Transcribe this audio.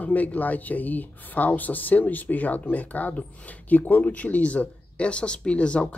Maglite aí falsa sendo despejado no mercado, que quando utiliza essas pilhas